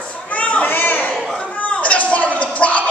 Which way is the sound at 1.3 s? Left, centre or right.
Left.